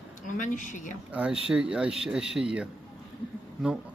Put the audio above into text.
У мене ще є. А ще є. Ну,